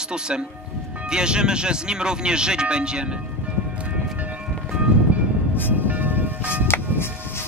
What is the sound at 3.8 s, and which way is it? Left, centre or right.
Music, right.